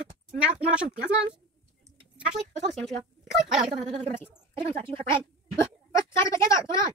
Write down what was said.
Now, you want to watch some Dance Moms? Actually, let's call the Stanley Trio. I know, her friend. First, Cyber Dance What's going on?